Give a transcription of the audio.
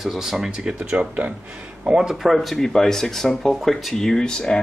Or something to get the job done. I want the probe to be basic, simple, quick to use, and